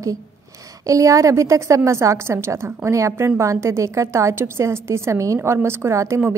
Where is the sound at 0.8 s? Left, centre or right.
Right.